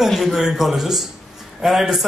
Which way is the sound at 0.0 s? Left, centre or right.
Centre.